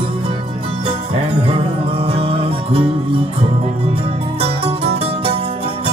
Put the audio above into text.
And her love grew cold.